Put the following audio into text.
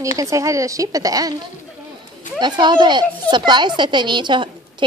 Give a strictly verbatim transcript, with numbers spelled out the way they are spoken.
You can say hi to the sheep at the end. That's all the supplies that they need to take.